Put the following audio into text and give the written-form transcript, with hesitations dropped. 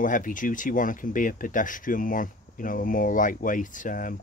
A heavy duty one, it can be a pedestrian one, you know, a more lightweight.